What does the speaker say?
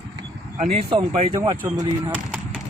อันนี้ส่งไปจังหวัดชลบุรีนะครับ